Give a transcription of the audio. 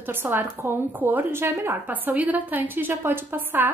Solar com cor já é melhor. Passa o hidratante e já pode passar.